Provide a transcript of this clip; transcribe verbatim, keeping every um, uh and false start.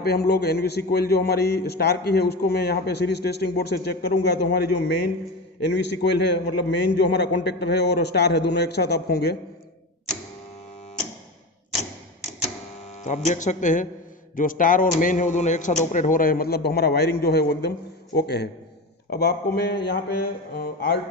पे हम लोग एनवीसी कोयल जो हमारी स्टार की है उसको मैं यहाँ पे series testing board से चेक करूंगा। तो हमारी जो main NVC कोयल है, मतलब मेन जो हमारा कॉन्टेक्टर है और स्टार है, दोनों एक साथ अप होंगे। तो आप देख सकते हैं जो स्टार और मेन है वो दोनों एक साथ ऑपरेट हो रहे हैं, मतलब हमारा वायरिंग जो है वो एकदम ओके है। अब आपको मैं यहाँ पे आर.